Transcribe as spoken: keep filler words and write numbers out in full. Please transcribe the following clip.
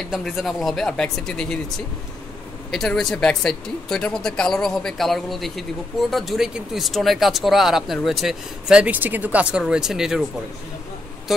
একদম রিজনেবল হবে। আর ব্যাক সাইডটি দেখিয়ে দিচ্ছি, এটা রয়েছে ব্যাক সাইডটি। তো এটার মধ্যে কালারও হবে, কালারগুলো দেখিয়ে দিব। পুরোটা জুড়ে কিন্তু স্টোনের কাজ করা, আর আপনার রয়েছে ফ্যাব্রিক্সটি কিন্তু কাজ করা রয়েছে নেটের উপরে। তো।